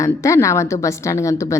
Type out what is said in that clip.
ಅಂತ ನಾವಂತೂ ಬಸ್ ಸ್ಟ್ಯಾಂಡ್ಗಂತೂ.